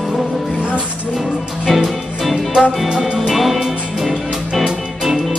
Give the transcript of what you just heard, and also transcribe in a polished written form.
Barking up the wrong tree.